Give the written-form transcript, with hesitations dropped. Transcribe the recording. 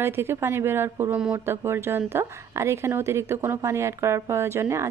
থেকে পানি বের হওয়ার পূর্ব মুহূর্ত পর্যন্ত। আর এখানে অতিরিক্ত কোনো পানি অ্যাড করার প্রয়োজন নেই।